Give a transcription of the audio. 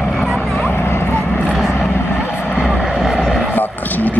Na křídle.